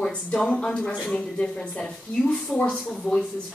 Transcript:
Don't underestimate the difference that a few forceful voices.